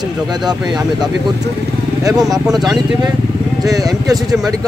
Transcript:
ଯୋଗାଇ ଦେବା ପାଇଁ ଆମେ ଦାବି କରୁଛୁ। ଏବଂ ଆପଣ ଜାଣିଥିବେ ଯେ MKCG medical.